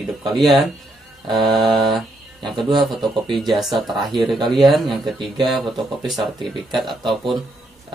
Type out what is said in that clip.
Hidup kalian. Yang kedua, fotokopi ijazah terakhir kalian. Yang ketiga, fotokopi sertifikat ataupun